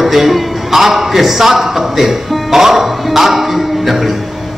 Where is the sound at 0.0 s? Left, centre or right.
Centre.